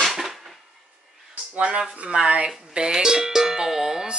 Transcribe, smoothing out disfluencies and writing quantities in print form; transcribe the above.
One of my big bowls.